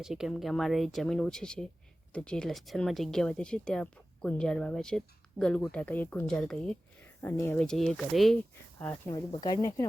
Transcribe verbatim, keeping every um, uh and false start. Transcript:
છે, કેમ કે અમારે જમીન ઓછી છે, તો જે લસણમાં જગ્યા વધે છે ત્યાં કુંજાર વાવે છે. ગલગોટા કહીએ, કુંજાર કહીએ. અને હવે જઈએ ઘરે. હાથને બધું બગાડી નાખ્યું.